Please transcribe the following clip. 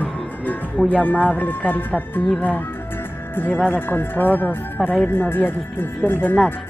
Muy amable, caritativa, llevada con todos. Para él no había distinción de nada.